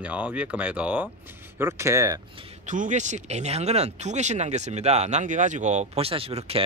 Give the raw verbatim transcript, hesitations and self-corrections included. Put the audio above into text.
위에 거만 해도 이렇게 두 개씩, 애매한 거는 두 개씩 남겼습니다. 남겨가지고 보시다시피 이렇게.